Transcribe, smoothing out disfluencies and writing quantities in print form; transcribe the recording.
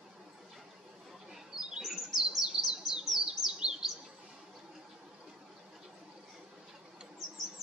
(no speech)